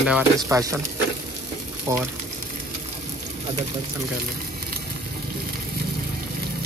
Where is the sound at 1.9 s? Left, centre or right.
Centre.